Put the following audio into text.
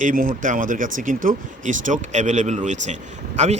এই মুহূর্তে আমাদের কাছে কিন্তু স্টক অ্যাভেলেবেল রয়েছে। আমি